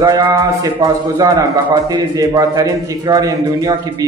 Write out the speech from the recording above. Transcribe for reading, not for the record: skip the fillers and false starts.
خدایا سپاسگزارم به خاطر زیباترین تکرار این دنیا که.